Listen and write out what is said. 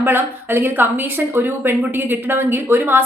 ശമ്പളം അല്ലെങ്കിൽ കമ്മീഷൻ ഒരു പെൺകുട്ടിക്ക് കിട്ടണമെങ്കിൽ ഒരു മാസം.